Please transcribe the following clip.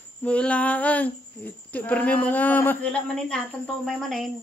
Mo ilaang. Permi mga ma. Kula manin atan to umay manin.